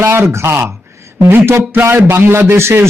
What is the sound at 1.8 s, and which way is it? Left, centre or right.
A man's voice, right.